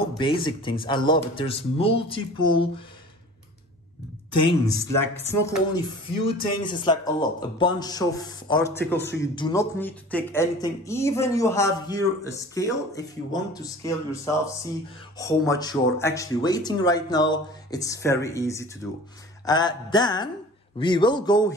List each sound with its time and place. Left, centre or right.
0.5 s speech: centre
5.0 s speech: centre
8.9 s speech: left
9.2 s speech: centre